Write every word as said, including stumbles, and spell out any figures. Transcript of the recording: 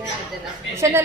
Siya na.